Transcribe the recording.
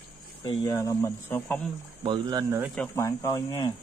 Bây giờ là mình sẽ phóng bự lên nữa cho các bạn coi nha.